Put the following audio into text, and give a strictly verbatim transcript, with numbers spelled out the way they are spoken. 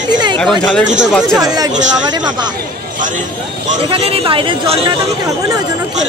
এখন ঝালের গুঁতো পাচ্ছে না। ঝাল লাগছে বাবারে বাবা। এখানের এই বাইরের জলটা তো আমি খাবো না, ওই জন্য।